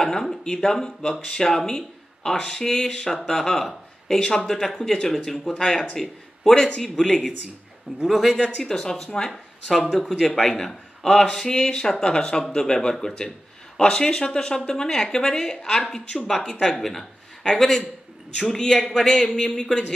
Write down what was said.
ইদম বক্ষ্যামি অশেষতঃ। এই শব্দটা খুঁজে চলেছিলাম কোথায় আছে, পড়েছি ভুলে গেছি, বুড়ো হয়ে যাচ্ছি তো সবসময় শব্দ খুঁজে পাই না। অশেষতঃ শব্দ ব্যবহার করছেন। অশেষত শব্দ মানে একেবারে আর কিচ্ছু বাকি থাকবে না, একবারে ঝুলি একবারে এমনি এমনি করে।